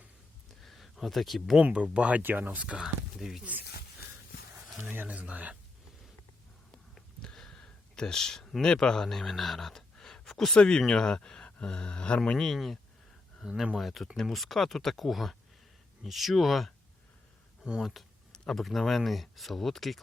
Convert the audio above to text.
Отакі бомби в Багатяновська. Дивіться. Ну, я не знаю. Теж непоганий виноград. Вкусові в нього гармонійні. Немає тут ні мускату такого, нічого. От. Обикновений солодкий.